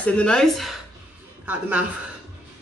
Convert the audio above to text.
In the nose, out the mouth.